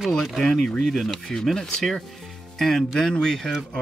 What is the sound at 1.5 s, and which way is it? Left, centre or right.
Speech, centre.